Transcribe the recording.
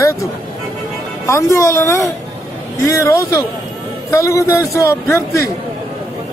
లేదు. అందువలన ఈరోజు తెలుగుదేశం అభ్యర్థి.